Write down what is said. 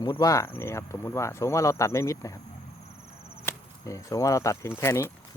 มมุติว่านี่ครับสมมุติว่าเราตัดไม่มิดนะครับ นี่สมมติว่าเราตัดเพียงแค่นี้